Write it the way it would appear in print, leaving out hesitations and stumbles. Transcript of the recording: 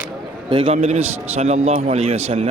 Peygamberimiz sallallahu aleyhi ve sellem.